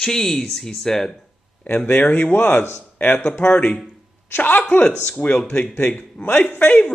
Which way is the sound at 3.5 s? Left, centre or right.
Left.